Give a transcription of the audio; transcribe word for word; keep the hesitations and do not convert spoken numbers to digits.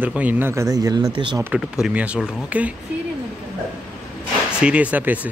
வந்திருக்கோம், என்ன கதை எல்லாத்தையும் சாப்பிட்டுட்டு பொறுமையாக சொல்கிறோம். ஓகே, சீரியல் நடிக்கிறாங்க. சீரியஸாக பேசு.